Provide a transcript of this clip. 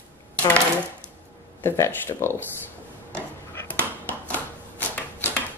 on the vegetables.